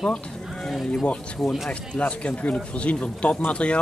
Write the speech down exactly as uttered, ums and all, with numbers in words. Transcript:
Wordt. Je wordt gewoon echt letterlijk en figuurlijk voorzien van topmateriaal.